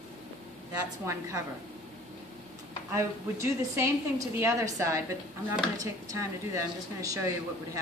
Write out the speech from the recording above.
That's one cover. I would do the same thing to the other side, but I'm not going to take the time to do that. I'm just going to show you what would happen.